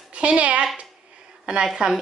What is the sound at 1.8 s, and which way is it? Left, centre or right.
Speech, right.